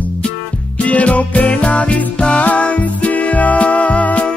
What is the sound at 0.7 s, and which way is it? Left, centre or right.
Music, left.